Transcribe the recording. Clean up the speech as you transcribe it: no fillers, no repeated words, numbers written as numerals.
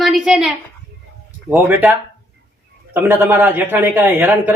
છે ને. વહુ બેટા, તમને તમારા જેઠાણી કાંઈ હેરાન કરે?